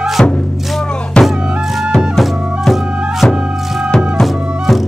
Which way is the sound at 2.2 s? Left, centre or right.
Centre.